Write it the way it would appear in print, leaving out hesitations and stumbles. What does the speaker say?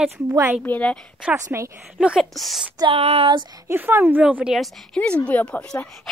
It's way better. Trust me. Look at the stars. You find real videos. And it's real popular.